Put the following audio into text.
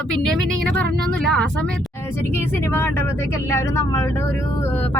പിന്നെയും പിന്നെ ഇങ്ങനെ പറഞ്ഞൊന്നുമില്ല. ആ സമയത്ത് ശരിക്കും ഈ സിനിമ കണ്ടപ്പോഴത്തേക്ക് എല്ലാവരും നമ്മളുടെ ഒരു